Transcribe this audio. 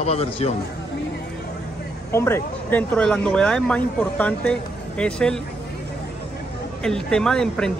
Versión. Hombre, dentro de las novedades más importantes es el tema de emprendimiento.